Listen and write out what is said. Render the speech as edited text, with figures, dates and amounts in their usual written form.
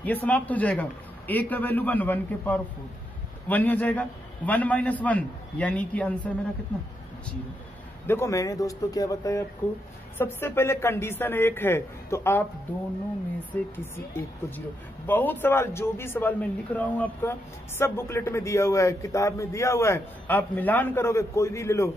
ये समाप्त हो जाएगा। ए का वैल्यू 1, 1 के पावर 4 1 ही हो जाएगा, 1 माइनस 1 यानी कि आंसर मेरा कितना, 0। देखो मैंने दोस्तों क्या बताया आपको, सबसे पहले कंडीशन एक है तो आप दोनों में से किसी एक को 0। बहुत सवाल, जो भी सवाल मैं लिख रहा हूं आपका सब बुकलेट में दिया हुआ है, किताब में दिया हुआ है, आप मिलान करोगे कोई भी ले लो।